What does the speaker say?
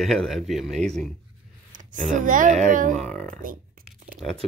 Yeah, that'd be amazing. And a Magmar. That's a